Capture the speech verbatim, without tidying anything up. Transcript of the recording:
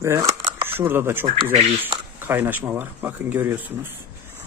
Ve şurada da çok güzel bir kaynaşma var. Bakın görüyorsunuz.